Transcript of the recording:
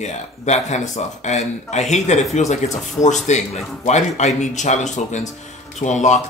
Yeah, that kind of stuff. And I hate that it feels like it's a forced thing. Like, why do I need challenge tokens to unlock